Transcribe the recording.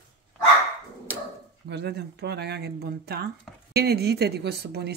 Guardate un po', raga, che bontà. Che ne dite di questo buonissimo?